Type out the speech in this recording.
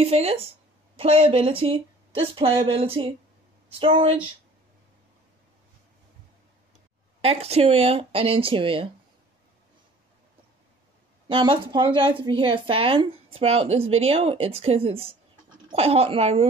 Figures, playability, displayability, storage, exterior and interior. Now I must apologize if you hear a fan throughout this video. It's because it's quite hot in my room.